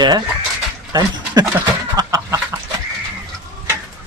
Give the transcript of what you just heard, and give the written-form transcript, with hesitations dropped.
தண்ணி.